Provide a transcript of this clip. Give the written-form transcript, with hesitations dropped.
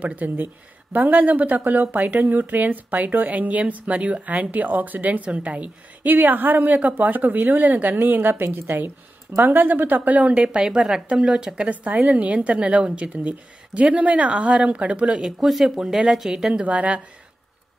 పడుతుంది. బంగాళదుంప తొక్కలో phytonutrients, phyto enzymes మరియు యాంటీ ఆక్సిడెంట్స్ ఉంటాయి. ఇవి ఆహారం యొక్క పోషక విలువలను గణనీయంగా పెంచుతాయి. బంగాళదుంప తొక్కలో ఉండే ఫైబర్ రక్తంలో చక్కెర స్థాయిలను నియంత్రణలో ఉంచుతుంది. జీర్ణమైన ఆహారం కడుపులో ఎక్కువసేపు ఉండేలా చేయటం ద్వారా.